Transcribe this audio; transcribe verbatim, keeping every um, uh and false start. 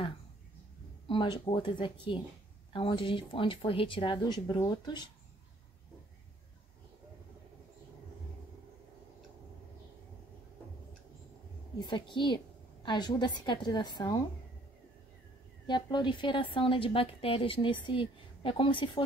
Umas gotas aqui, onde a gente, onde foi retirado os brotos. Isso aqui ajuda a cicatrização e a proliferação, né, de bactérias nesse... É como se fosse